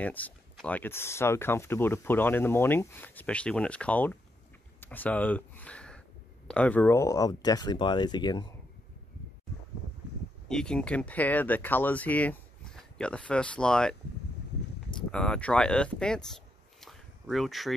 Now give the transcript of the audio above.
Pants. Like, it's so comfortable to put on in the morning, especially when it's cold. So overall, I'll definitely buy these again. You can compare the colors here. You got the First Light Dry Earth pants, Realtree.